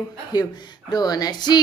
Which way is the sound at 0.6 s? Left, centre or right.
Left.